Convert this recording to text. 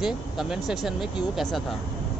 Comment section में कि वो कैसा था।